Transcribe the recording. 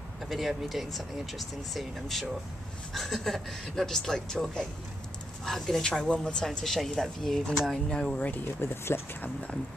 A video of me doing something interesting soon, I'm sure. Not just like talking. I'm going to try one more time to show you that view, even though I know already with a flip cam that I'm